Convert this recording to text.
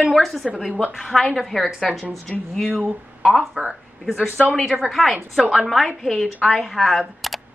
And more specifically, what kind of hair extensions do you offer? Because there's so many different kinds. So on my page, I have